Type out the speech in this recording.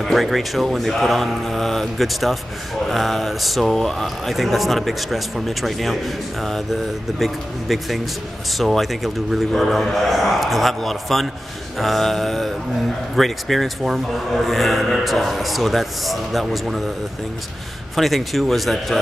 Great, great show, and they put on good stuff. So I think that's not a big stress for Mitch right now, the big, big things. So I think he'll do really, really well. He'll have a lot of fun. Great experience for him, and so that was one of the things. Funny thing too was that.